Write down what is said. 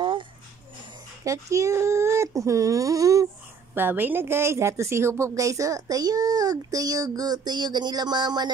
Ka-cute. Bye-bye na, guys. Ato si Hop Hop, guys. Oh. Tuyog, tuyog, tuyog. Ang ila mama na.